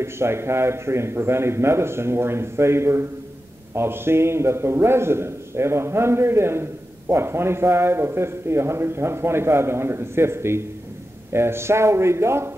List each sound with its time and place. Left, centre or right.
0.0 s a man's voice: right